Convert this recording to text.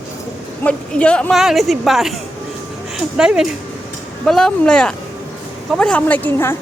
มันเยอะมากเลย10 บาท ได้เป็น เบิ่มเลยอ่ะ เขามาทำอะไรกินคะ?